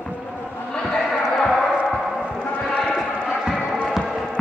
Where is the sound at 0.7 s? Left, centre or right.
Centre.